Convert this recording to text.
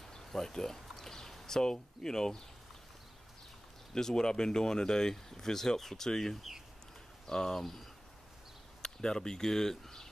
Right there. So, you know, this is what I've been doing today. If it's helpful to you, that'll be good.